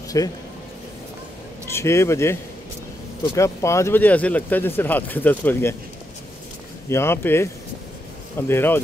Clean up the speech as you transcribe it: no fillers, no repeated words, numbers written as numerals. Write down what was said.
से 6 बजे तो क्या 5 बजे ऐसे लगता है जैसे रात के 10 बज गए। यहाँ पे अंधेरा हो।